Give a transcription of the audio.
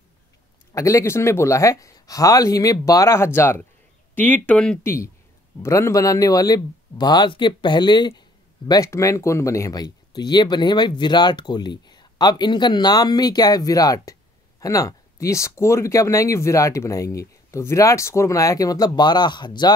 अगले क्वेश्चन में बोला है हाल ही में 12,000 T20 run बनाने वाले भारत के पहले बैट्समैन कौन बने हैं भाई? तो ये बने हैं भाई विराट कोहली। अब इनका नाम में क्या है? विराट, है ना। तो ये स्कोर भी क्या बनाएंगे? विराट ही बनाएंगे। तो विराट स्कोर बनाया कि मतलब 12,000।